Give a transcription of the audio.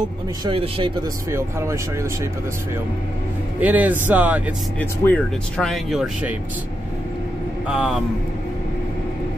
Let me show you the shape of this field. How do I show you the shape of this field? It is, it's weird. It's triangular shaped.